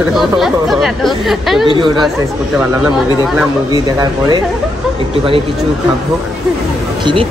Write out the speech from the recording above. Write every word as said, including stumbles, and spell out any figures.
তো ভিডিওটা শেষ করতে পারলাম না। মুভি দেখলাম, মুভি দেখার পরে একটুখানি কিছু খাবো, কিনি।